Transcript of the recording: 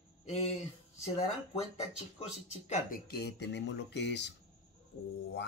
Se darán cuenta, chicos y chicas, de que tenemos lo que es